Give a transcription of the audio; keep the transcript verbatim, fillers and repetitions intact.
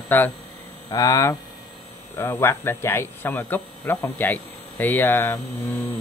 Tơ à, à, quạt đã chạy xong rồi cúp lốc không chạy thì à,